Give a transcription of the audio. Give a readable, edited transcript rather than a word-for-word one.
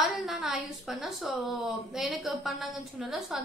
தான் நான் யூஸ் பண்ணேன். ஸோ எனக்கு பண்ணாங்கன்னு சொன்னால, ஸோ.